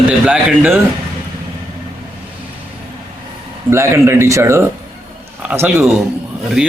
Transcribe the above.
అంటే black and red ఇచ్చాడు. అసలు.